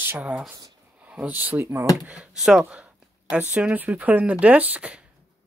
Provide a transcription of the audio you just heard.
Shut off. Let's sleep mode. So, as soon as we put in the disc,